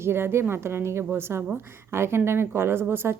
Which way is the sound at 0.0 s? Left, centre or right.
Right.